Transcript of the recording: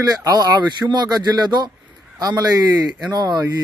ಆ ಶಿವಮೊಗ್ಗ ಜಿಲ್ಲೆದು, ಆಮೇಲೆ ಈ ಏನೋ ಈ.